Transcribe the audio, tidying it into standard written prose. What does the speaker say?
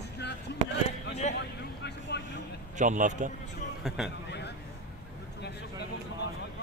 John loved it.